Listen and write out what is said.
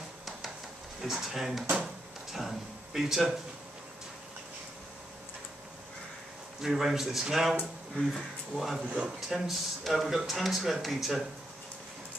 Is 10 tan beta. Rearrange this now. What have we got? We've got tan squared beta.